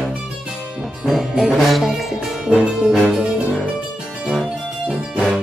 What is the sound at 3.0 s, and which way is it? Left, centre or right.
Music, centre.